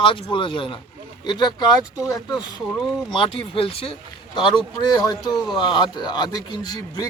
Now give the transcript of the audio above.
কাজ বলা যায় না, এটা কাজ তো একটা সরু মাটি ফেলছে, তার উপরে হয়তো আধেক ইঞ্চি ব্রিক।